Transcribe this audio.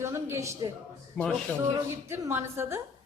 Geçti. Maşallah. Doktora gittim Manisa'da.